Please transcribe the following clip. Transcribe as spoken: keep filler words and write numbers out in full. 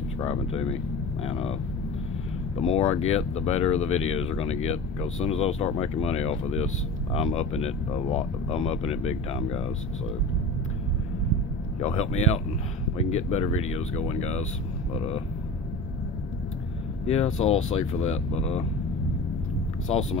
Subscribing to me. And uh, the more I get, the better the videos are gonna get, because as soon as I start making money off of this, I'm upping it a lot. I'm upping it big time, guys. So y'all help me out and we can get better videos going, guys. But uh, yeah, that's all I'll say for that. But uh, I saw some.